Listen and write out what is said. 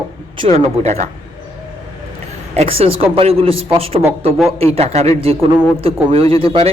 94 টাকা। এক্সচেঞ্জ কোম্পানিগুলির স্পষ্ট বক্তব্য, এই টাকা রেট যে কোনো মুহূর্তে কমেও যেতে পারে।